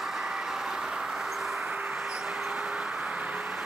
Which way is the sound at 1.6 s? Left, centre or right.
Centre.